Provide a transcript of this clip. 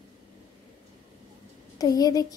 तो ये देखिए।